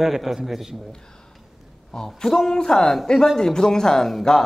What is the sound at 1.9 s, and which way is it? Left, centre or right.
Speech, left.